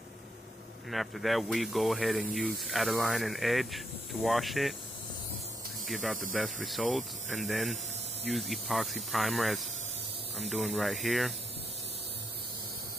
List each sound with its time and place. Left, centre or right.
0.8 s speech: centre
5.9 s speech: centre